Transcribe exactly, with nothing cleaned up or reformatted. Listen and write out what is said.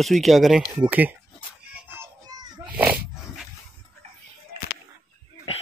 पशु ही क्या करें भूखे।